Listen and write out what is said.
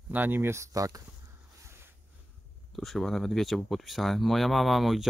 Na nim jest tak. To już chyba nawet wiecie, bo podpisałem. Moja mama, mój